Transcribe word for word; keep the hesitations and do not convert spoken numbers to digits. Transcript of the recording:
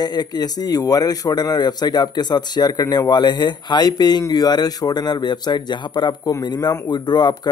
एक ऐसी U R L shortener website आपके साथ शेयर करने वाले हैं, high paying U R L shortener website, जहां पर आपको मिनिमम विड्रॉ आपका।